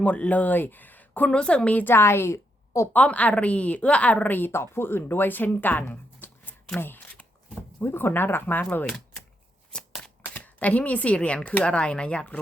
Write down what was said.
หมดเลย คุณรู้สึกมีใจ อบอ้อมอารี เอื้ออารีต่อผู้อื่นด้วยเช่นกัน แหม อุ๊ยเป็นคนน่ารักมากเลย แต่ที่มีสี่เหรียญคืออะไรนะอยากรู้